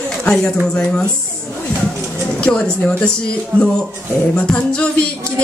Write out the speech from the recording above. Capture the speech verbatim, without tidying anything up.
ありがとうございます。今日はですね、私の、えーまあ、誕生日記念。